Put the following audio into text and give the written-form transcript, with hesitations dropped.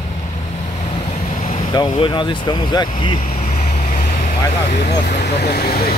Então hoje nós estamos aqui, mais uma vez mostrando para vocês aí.